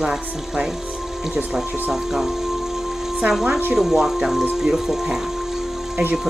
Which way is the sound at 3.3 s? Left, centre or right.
Centre.